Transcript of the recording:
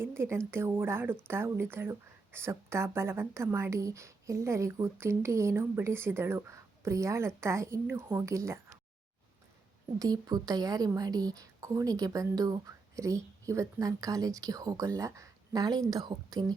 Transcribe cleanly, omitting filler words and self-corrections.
ಎಂದಿನಂತೆ ಓಡಾಡುತ್ತಾ ಉಳಿದಳು. ಸಪ್ತ ಬಲವಂತ ಮಾಡಿ ಎಲ್ಲರಿಗೂ ತಿಂಡಿಯೇನೋ ಬಡಿಸಿದಳು. ಪ್ರಿಯಾಳತ್ತ ಇನ್ನೂ ಹೋಗಿಲ್ಲ. ದೀಪು ತಯಾರಿ ಮಾಡಿ ಕೋಣೆಗೆ ಬಂದು, ರೀ, ಇವತ್ತು ನಾನು ಕಾಲೇಜಿಗೆ ಹೋಗೋಲ್ಲ, ನಾಳೆಯಿಂದ ಹೋಗ್ತೀನಿ.